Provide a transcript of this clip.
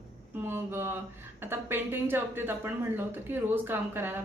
मग आता पेंटिंगच्या बाबतीत आपण म्हणलं होतं की रोज काम करायला.